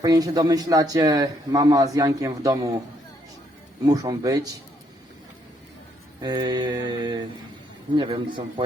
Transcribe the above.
Pewnie się domyślacie, mama z Jankiem w domu muszą być. Nie wiem, co.